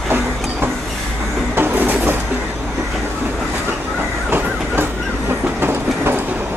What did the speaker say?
(no speech)